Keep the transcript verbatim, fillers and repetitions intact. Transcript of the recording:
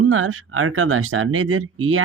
Bunlar arkadaşlar nedir?